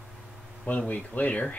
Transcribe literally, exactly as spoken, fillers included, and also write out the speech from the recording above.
One week later,